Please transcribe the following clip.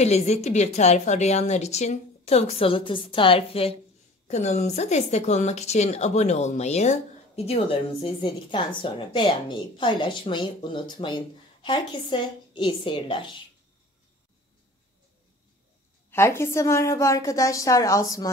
Lezzetli bir tarif arayanlar için tavuk salatası tarifi. Kanalımıza destek olmak için abone olmayı, videolarımızı izledikten sonra beğenmeyi, paylaşmayı unutmayın. Herkese iyi seyirler. Herkese merhaba arkadaşlar. Asuman.